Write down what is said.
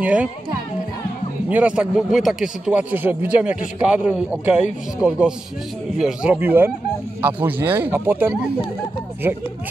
Nieraz tak były takie sytuacje, że widziałem jakiś kadr, okej, wszystko go, wiesz, zrobiłem. A później? A potem, że